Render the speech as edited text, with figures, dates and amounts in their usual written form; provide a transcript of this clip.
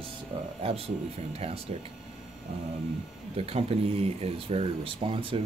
Absolutely fantastic. The company is very responsive.